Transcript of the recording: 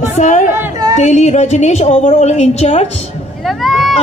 Sir Daily Rajneesh, overall in charge.